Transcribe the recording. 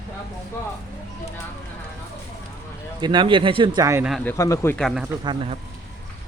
ครับผมก็กินน้ำนะฮะเนาะน้ำมาแล้ว กินน้ำเย็นให้ชื่นใจนะฮะเดี๋ยวค่อยมาคุยกันนะครับทุกท่านนะครับ